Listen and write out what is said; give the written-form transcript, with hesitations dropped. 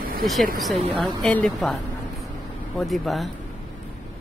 I-share ko sa inyo ang elephant. O, di ba?